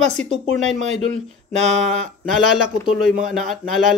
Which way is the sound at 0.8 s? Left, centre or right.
Right.